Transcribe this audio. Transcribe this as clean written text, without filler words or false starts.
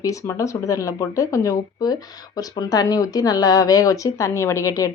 Piece மட்டும் சுடு தண்ணியில் போட்டு கொஞ்சம் உப்பு, ஒரு ஸ்பூன் தண்ணி ஊற்றி நல்லா வேக வச்சு தண்ணியை வடிகட்டி.